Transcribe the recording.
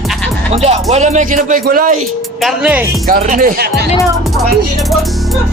Unsa, wala may kinapoy gulay. Karne. Karne.